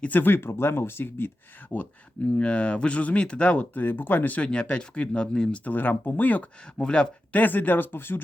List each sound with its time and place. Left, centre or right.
0.1 s speech: left
1.7 s speech: left
4.4 s speech: left
5.6 s speech: left
6.7 s speech: centre
7.3 s speech: left